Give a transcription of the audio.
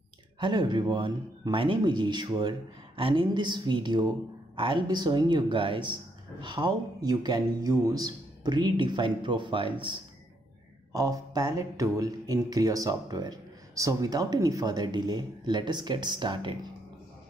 Hello everyone, my name is Ishwar, and in this video I'll be showing you guys how you can use predefined profiles of palette tool in Creo software. So without any further delay, let us get started.